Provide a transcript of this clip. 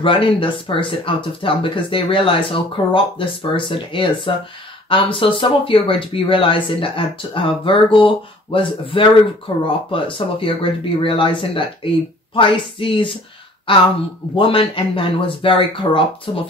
Running this person out of town because they realize how corrupt this person is. So some of you are going to be realizing that Virgo was very corrupt. Some of you are going to be realizing that a Pisces woman and man was very corrupt. Some of